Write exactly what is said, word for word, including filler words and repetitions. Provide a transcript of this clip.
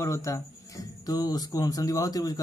होता है, तो उसको हम समद्विबाहु त्रिभुज।